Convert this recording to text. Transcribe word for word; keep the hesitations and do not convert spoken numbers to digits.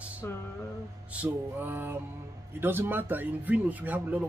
Mm. So um, it doesn't matter. In Venus, we have a lot of